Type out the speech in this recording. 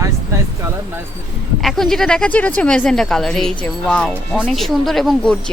Nice nice colour, nice. এখন যেটা দেখাচ্ছি এটা হচ্ছে মেজেন্টা কালার। এই যে ওয়াও, অনেক সুন্দর এবং গর্জিয়াস।